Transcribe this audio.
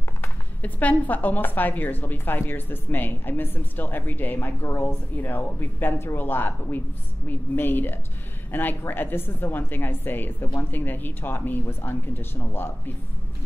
It's been almost 5 years. It'll be 5 years this May. I miss him still every day. My girls, you know, we've been through a lot, but we've made it. And this is the one thing I say, is the one thing that he taught me was unconditional love.